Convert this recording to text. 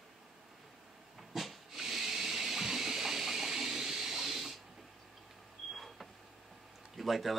You like that?